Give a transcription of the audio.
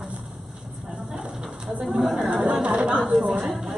I was like, no wonder I'm not losing it.